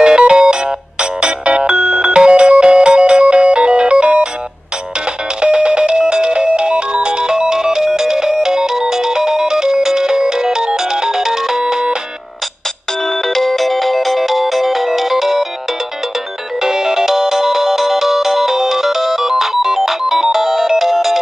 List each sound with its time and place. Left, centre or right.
0.0 s music: centre
1.2 s ringtone: right
2.1 s music: right
5.4 s music: right
13.3 s music: centre
16.6 s music: centre